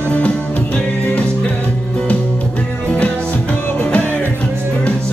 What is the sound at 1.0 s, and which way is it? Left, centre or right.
Music, left.